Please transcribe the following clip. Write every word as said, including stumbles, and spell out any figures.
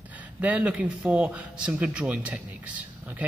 They're looking for some good drawing techniques. Okay.